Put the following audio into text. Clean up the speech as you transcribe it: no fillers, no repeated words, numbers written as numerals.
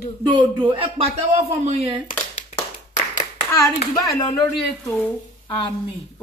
Dòdò. Ẹ pàtẹ́wọ́ fọ́mọ yẹn. Àárín jù báyìí lọ lórí ètò àmì.